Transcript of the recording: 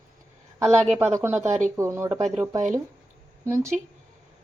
అలాగే 11వ తారీఖు 110 రూపాయలు నుంచి.